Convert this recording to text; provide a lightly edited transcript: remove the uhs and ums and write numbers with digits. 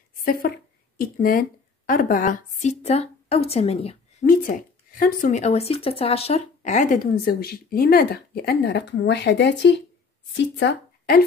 0، 2، 4، 6 أو 8. مثال: 516 عدد زوجي. لماذا؟ لأن رقم وحداته 6.